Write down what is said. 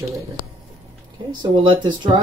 Okay, so we'll let this dry.